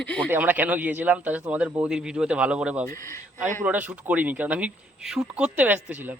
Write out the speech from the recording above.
কোর্টে আমরা কেন গিয়েছিলাম তাহলে তোমাদের বৌদির ভিডিওতে ভালো করে পাবে। আমি পুরোটা শ্যুট করিনি, কারণ আমি শ্যুট করতে ব্যস্ত ছিলাম।